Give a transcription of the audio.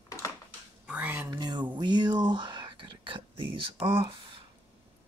Brand new wheel. Gotta cut these off.